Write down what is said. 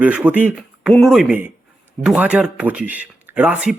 বৃহস্পতি 15ই মে 2025 রাশি।